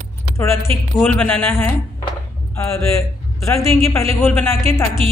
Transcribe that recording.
थोड़ा थिक घोल बनाना है और रख देंगे पहले घोल बना के, ताकि।